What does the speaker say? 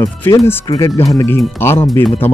ෆියර්ලස් cricket ගහන්න ගිහින් ආරම්භයේම.